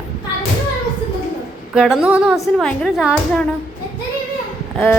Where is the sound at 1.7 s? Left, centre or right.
Centre.